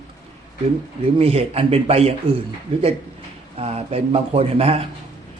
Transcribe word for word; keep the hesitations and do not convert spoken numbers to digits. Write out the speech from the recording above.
หรือหรือมีเหตุอันเป็นไปอย่างอื่น หรือจะ อ่าเป็นบางคนเห็นไหมฮะ